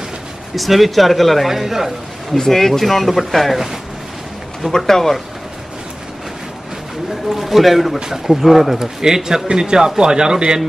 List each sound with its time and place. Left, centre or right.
0.6 s speech: centre
2.3 s speech: centre
4.7 s speech: centre
7.2 s speech: centre